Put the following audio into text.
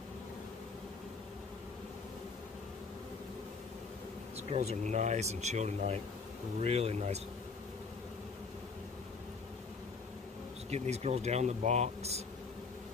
These girls are nice and chill tonight. Really nice. Just getting these girls down the box.